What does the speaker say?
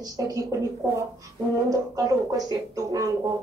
Taki iko nikua, na nodaru Kalou ko se tu ga qo.